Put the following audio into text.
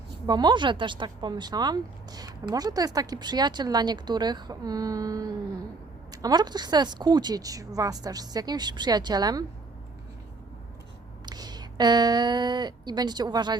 Bo może też tak pomyślałam, może to jest taki przyjaciel dla niektórych, a może ktoś chce skłócić Was też z jakimś przyjacielem i będziecie uważać,